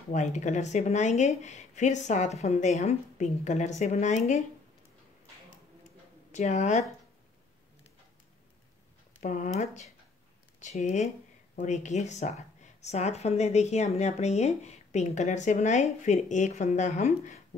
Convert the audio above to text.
White colour से बनाएंगे। फिर 7 फंदे हम पिंक कलर से बनाएंगे। 4, 5, 6 और एक ये 7, 7 फंदे देखिए हमने अपने ये पिंक कलर से बनाए। फिर एक फंदा हम